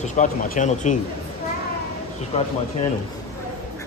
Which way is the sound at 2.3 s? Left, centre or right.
Centre.